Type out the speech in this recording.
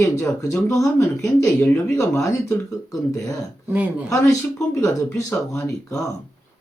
이제 그 정도 하면 굉장히 연료비가 많이 들 건데 네네. 파는 식품비가 더 비싸고 하니까.